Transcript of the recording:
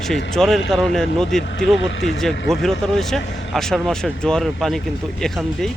সেই চরের কারণে নদীর তীরবর্তী যে গভীরতা রয়েছে, আষাঢ় মাসের জোয়ারের পানি কিন্তু এখান দিয়েই।